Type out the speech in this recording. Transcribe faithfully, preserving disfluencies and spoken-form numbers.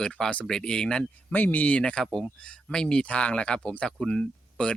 กิดความสำเร็จเองนั้นไม่มีนะครับผมไม่มีทางแล้วครับผมถ้าคุณเปิด